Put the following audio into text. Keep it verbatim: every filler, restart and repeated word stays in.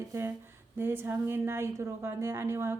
내 장인 나이 들어가 내 아내와.